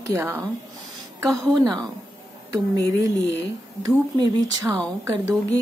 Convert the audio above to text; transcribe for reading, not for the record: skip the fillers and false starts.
क्या? कहो ना, तुम मेरे लिए धूप में भी छाँव कर दोगे।